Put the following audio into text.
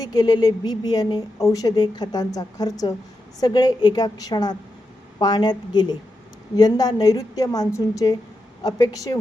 केलेले बी-बियाणे, औषधे, खतांचा खर्च सगळे एका क्षणात पाण्यात गेले. यंदा नैऋत्य मान्सूनचे अपेक्षेहून.